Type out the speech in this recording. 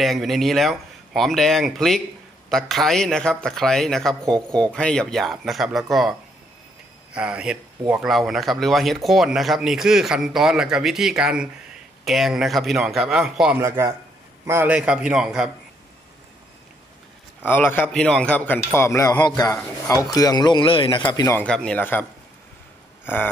งอยู่ในนี้แล้ว หอมแดงพริกตะไคร้นะครับ ตะไคร้นะครับโขกๆให้หยาบๆนะครับ แล้วก็ เห็ดปวกเรานะครับ หรือว่าเห็ดโคนนะครับ นี่คือขั้นตอนแล้วก็วิธีการ แกงนะครับ พี่น้องครับอ้าวพร้อมแล้วก็ มาเลยครับพี่น้องครับ เอาละครับพี่น้องครับขันพร้อมแล้วเฮากะเอาเครื่องลงเลยนะครับ พี่น้องครับนี่แหละครับ